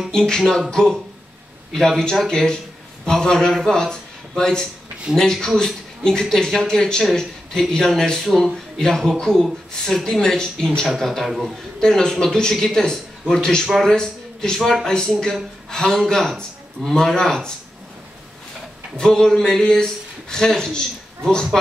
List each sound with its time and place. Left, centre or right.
0.1 s a man's voice: centre
11.8 s speech: centre
18.9 s speech: centre